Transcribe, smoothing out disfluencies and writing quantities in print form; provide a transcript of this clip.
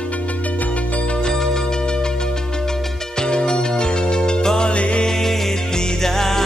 Poletni dan.